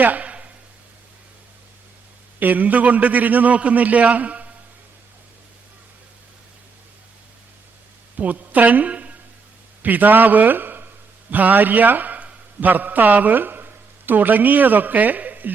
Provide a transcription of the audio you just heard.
എന്തുകൊണ്ട് തിരിഞ്ഞു നോക്കുന്നില്ല? പുത്രൻ, പിതാവ്, ഭാര്യ, ഭർത്താവ് തുടങ്ങിയതൊക്കെ.